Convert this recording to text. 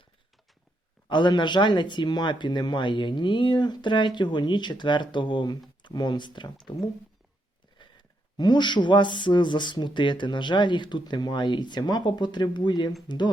Але, на жаль, на цій мапі немає ні третього, ні четвертого монстра. Тому мушу вас засмутити. На жаль, їх тут немає. І ця мапа потребує до.